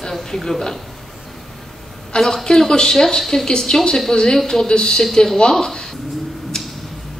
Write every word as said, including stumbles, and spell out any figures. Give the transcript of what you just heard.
plus globale. Alors, quelle recherche, quelle question s'est posée autour de ces terroirs?